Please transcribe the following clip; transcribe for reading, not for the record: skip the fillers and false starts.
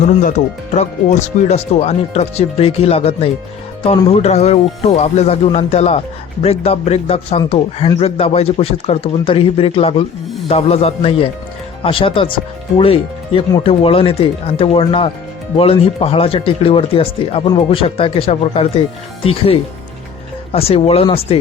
गोंधळून जातो. Truck overspeed असतो आणि ट्रकचे ब्रेकही लागत नाही. तो अनुभवी ड्रायव्हर उठतो आपल्या जागेहून आणि त्याला ब्रेक दाब, ब्रेक दाब सांगतो. हँडब्रेक दाबायची कोशिश करतो, पण तरीही ब्रेक दाबला जात नाही आहे. अशातच पुढे एक मोठे वळण येते आणि ते वळण ही पहाडाच्या टेकडीवरती असते. आपण बघू शकता कशा प्रकारे ते तिखे असे वळण असते.